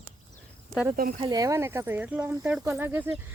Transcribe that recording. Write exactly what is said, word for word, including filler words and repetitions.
તરત આમ ખાલી આવ્યા ને કાં તો એટલો આમ તડકો લાગે છે.